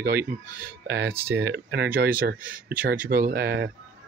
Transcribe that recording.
Item. It's the Energizer rechargeable.